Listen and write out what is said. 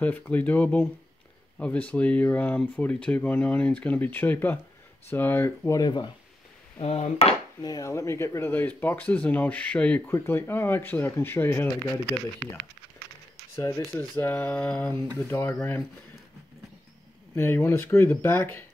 Perfectly doable. Obviously your 42 by 19 is going to be cheaper, so whatever. Now let me get rid of these boxes and I'll show you quickly. Oh, actually I can show you how they go together here. So this is the diagram. Now you want to screw the back.